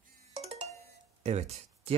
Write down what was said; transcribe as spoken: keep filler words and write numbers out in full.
Evet.